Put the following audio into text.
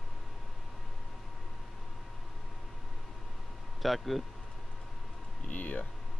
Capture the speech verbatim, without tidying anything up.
Taku? Yeah.